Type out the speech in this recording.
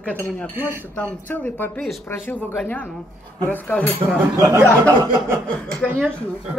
К этому не относится. Там целый эпопея, спросил Ваганян, он расскажет. Конечно.